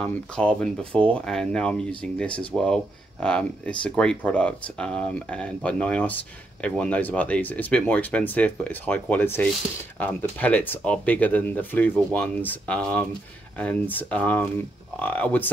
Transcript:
Carbon before, and now I'm using this as well. It's a great product, and by Nyos. Everyone knows about these. It's a bit more expensive, but it's high quality. The pellets are bigger than the Fluval ones, and I would say.